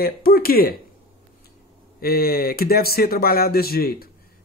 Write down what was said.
Por quê que deve ser trabalhado desse jeito?